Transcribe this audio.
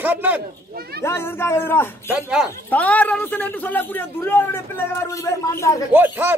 கர்ணன். ஏன் எதற்காக எழுதுறா? தாரரசன் என்று சொல்லக்கூடிய துரியோதனுடைய பிள்ளைகள் 60 பேர் மாண்டார்கள். ஓ, தார்.